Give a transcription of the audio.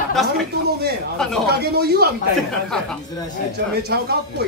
ナルトのね、おかげの岩みたいな感じ。めちゃめちゃかっこいい。